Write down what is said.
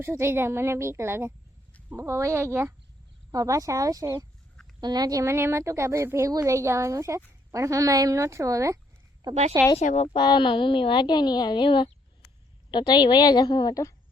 શું થઈ જાય, મને બીક લાગે. પપ્પા વયા ગયા, હવે પાછા આવશે. અને હજી મને એમ હતું કે આ બધું ભેગું લઈ જવાનું છે, પણ હમણાં એમ નથી. હવે તો પાછા આવશે પપ્પા, મારા મમ્મી વાઢે નહીં આ લેવા, તો તઈ વયા જા હું તો.